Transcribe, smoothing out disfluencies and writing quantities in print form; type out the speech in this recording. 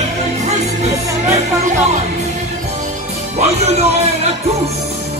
Merry Christmas, everyone! Joyeux Noël à tous!